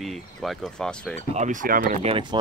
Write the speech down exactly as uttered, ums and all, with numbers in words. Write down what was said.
B, glycophosphate. Obviously, I'm an organic farmer.